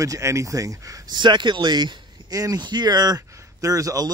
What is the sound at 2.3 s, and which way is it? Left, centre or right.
Speech, right.